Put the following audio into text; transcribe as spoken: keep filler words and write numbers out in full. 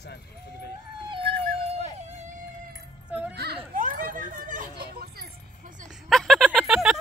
For the video. So what are you doing? No, no, no, no, no. What's this? What's this?